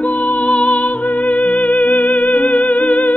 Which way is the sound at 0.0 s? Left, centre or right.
Left.